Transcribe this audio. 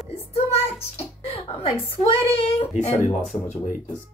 It's too much. I'm like sweating. He said he lost so much weight just.